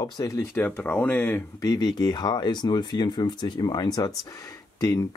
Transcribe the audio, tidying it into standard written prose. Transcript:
Hauptsächlich der braune BWG HS 054 im Einsatz. Den